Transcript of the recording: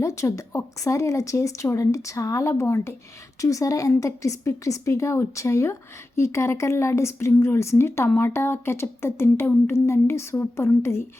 చూద్దాం. ఒకసారి ఇలా చేసి చూడండి, చాలా బాగుంటాయి. చూసారా ఎంత క్రిస్పీ క్రిస్పీగా వచ్చాయో. ఈ కరకరలాడే స్ప్రింగ్ రోల్స్ని టమాటా కెచప్తో తింటే ఉంటుందండి, సూపర్ ఉంటుంది.